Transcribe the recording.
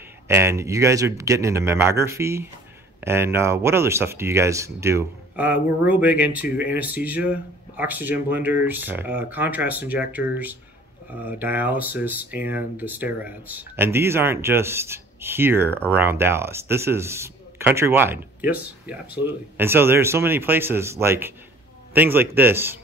And you guys are getting into mammography. And what other stuff do you guys do? We're real big into anesthesia, oxygen blenders, contrast injectors, dialysis, and the Sterads. And these aren't just here around Dallas. This is countrywide. Yes, yeah, absolutely. And so there's so many places, like things like this.